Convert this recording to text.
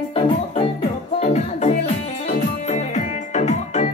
मुंह पे धोखो ना झेले।